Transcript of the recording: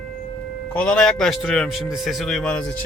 Kolona yaklaştırıyorum şimdi sesi duymanız için.